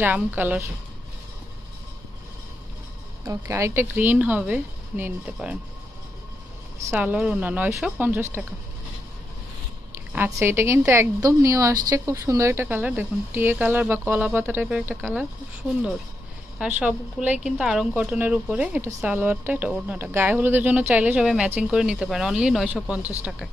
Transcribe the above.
জাম colour. ওকে, আরেকটা green হবে, নিয়ে নিতে পারেন। সালোয়ার ওড়না 950 টাকা। আচ্ছা, এটা কিন্তু একদম নিউ আসছে, খুব সুন্দর একটা কালার দেখুন, টিয়ে কালার বা কলা পাতা টাইপের একটা কালার, খুব সুন্দর। আর সবগুলাই কিন্তু আড়ং কটনের উপরে। এটা সালোয়ারটা, এটা ওড়নাটা। গায়ে হলুদের জন্য চাইলে সবাই ম্যাচিং করে নিতে পারেন, অনলি 950 টাকা।